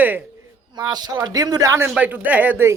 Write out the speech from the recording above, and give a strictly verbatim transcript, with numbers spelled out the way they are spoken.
মাশাআল্লাহ, ডিম দুটো আনেন ভাই, একটু দেখে দেই।